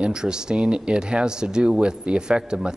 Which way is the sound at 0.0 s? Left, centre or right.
Right.